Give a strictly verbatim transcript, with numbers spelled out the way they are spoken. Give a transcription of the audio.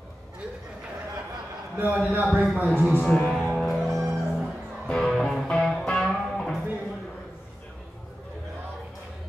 No, I did not break my G string.